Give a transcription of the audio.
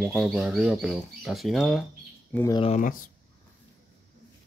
Mojado por arriba, pero casi nada, húmedo nada más.